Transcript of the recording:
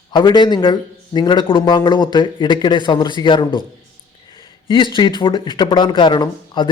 അവിടെ നിങ്ങൾ നിങ്ങളുടെ കുടുംബാംഗങ്ങളുമൊത്ത് ഇടയ്ക്കിടെ സന്ദർശിക്കാറുണ്ടോ? ഈ സ്ട്രീറ്റ് ഫുഡ് ഇഷ്ടപ്പെടാൻ കാരണം.